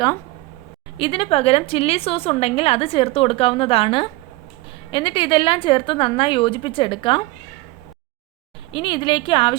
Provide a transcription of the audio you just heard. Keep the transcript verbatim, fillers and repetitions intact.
ഇതിന് പകരം chilli sauce ഉണ്ടെങ്കിൽ അത് ചേർത്ത് കൊടുക്കാവുന്നതാണ്. എന്നിട്ട് ഇതെല്ലാം ചേർത്ത് നന്നായി യോജിപ്പിച്ചെടുക്കാം. ഇനി ഇതിലേക്ക് ആവശ്യം.